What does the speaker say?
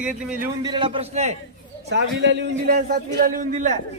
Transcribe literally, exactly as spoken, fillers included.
घेतली. मी लिहून दिलेला प्रश्न आहे. सहावीला लिहून दिलाय, सातवीला लिहून दिलाय.